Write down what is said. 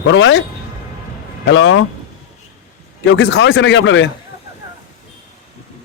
বড় ভাই, হ্যালো, কেউ কিছু খাওয়াইছে নাকি আপনারে?